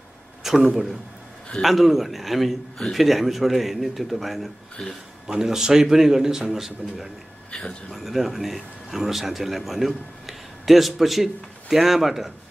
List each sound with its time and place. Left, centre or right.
0.4 s a man's voice: centre
7.5 s speech: centre
7.9 s speech: centre